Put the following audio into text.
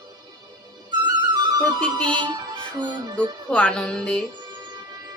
প্রতিটি সুখ দুঃখ আনন্দে।